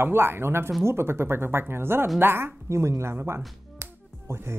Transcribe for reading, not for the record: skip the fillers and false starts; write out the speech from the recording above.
Đóng lại nó nam châm hút bạch bạch bạch bạch bạch bạch này, nó rất là đã như mình làm các bạn. Ôi thề.